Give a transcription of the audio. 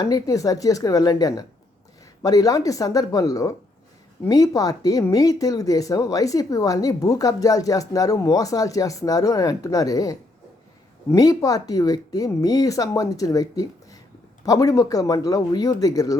అన్నింటినీ సరి చేసుకుని వెళ్ళండి అన్నారు. మరి ఇలాంటి సందర్భంలో మీ పార్టీ, మీ తెలుగుదేశం వైసీపీ వాళ్ళని భూ కబ్జాలు చేస్తున్నారు, మోసాలు చేస్తున్నారు అని అంటున్నారే. మీ పార్టీ వ్యక్తి, మీ సంబంధించిన వ్యక్తి పమిడిముక్కల మండలం ఉయ్యూరు దగ్గరలో.